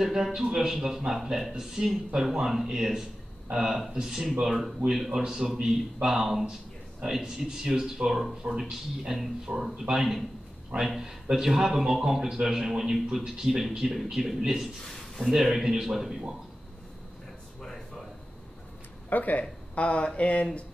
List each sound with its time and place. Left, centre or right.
0.0 s a man's voice: centre
17.6 s a sound: centre
19.0 s speech: left